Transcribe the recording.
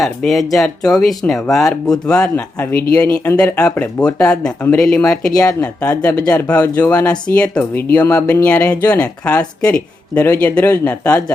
2024ને વાર બુધવારના આ વિડીયોની અંદર આપણે બોટાદના અમરેલી માર્કેટ યાર્ડના તાજા બજાર ભાવ જોવાના છીએ, તો વિડીયોમાં બન્યા રહેજો ને ખાસ કરી દરરોજે દરરોજના તાજા.